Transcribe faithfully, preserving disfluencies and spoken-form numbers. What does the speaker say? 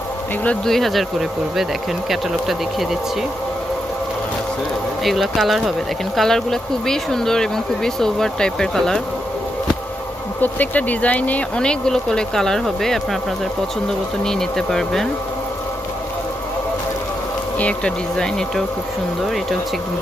এগুলো দুই হাজার করে পড়বে। দেখেন ক্যাটালগটা দেখিয়ে দিচ্ছি, এগুলো কালার হবে। দেখেন কালারগুলো খুবই সুন্দর এবং খুবই সোভার টাইপের কালার। প্রত্যেকটা ডিজাইনে অনেকগুলো করে কালার হবে, আপনারা আপনাদের পছন্দ মতো নিয়ে নিতে পারবেন। এই একটা ডিজাইন, এটাও খুব সুন্দর। এটা হচ্ছে একদম।